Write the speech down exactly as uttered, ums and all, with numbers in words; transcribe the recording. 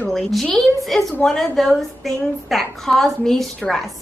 Jeans is one of those things that cause me stress.